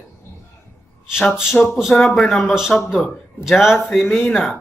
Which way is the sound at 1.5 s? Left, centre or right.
Left.